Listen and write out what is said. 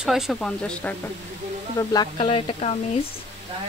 650 টাকা। এবার black colour একটা কামিজ।